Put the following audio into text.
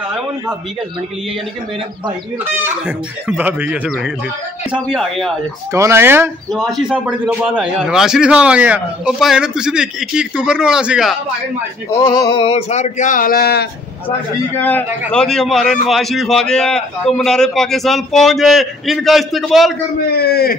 आ रहा हूँ भाभी के हस्बैंड के लिए, यानी कि मेरे भाई के लिए रोटी लेके जा रहा हूँ। भाभी के हस्बैंड के लिए। साहब भी आ गए आज। कौन आए हैं? नवाज शरीफ साहब बड़े दिनों बाद आए हैं। नवाज शरीफ साहब आ गए हैं। ओ भाई ने तुसी ते 21 अक्तूबर नूं आना सीगा। ओहो सर, क्या हाल है सर? ठीक है। लो जी, हमारे नवाज शरीफ आ गए हैं तो मीनारे पाकिस्तान पहुंच गए इनका इस्तकबाल करने।